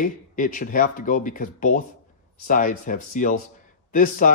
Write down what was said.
It should have to go because both sides have seals. This side.